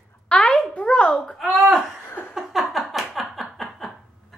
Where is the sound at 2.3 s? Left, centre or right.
Centre.